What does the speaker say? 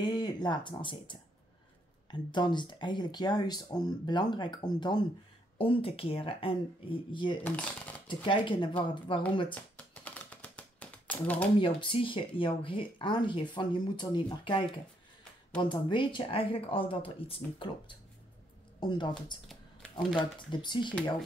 Nee, laat maar zitten. En dan is het eigenlijk juist belangrijk om dan om te keren en je eens te kijken naar waarom jouw psyche jou aangeeft van je moet er niet naar kijken. Want dan weet je eigenlijk al dat er iets niet klopt. Omdat de psyche jou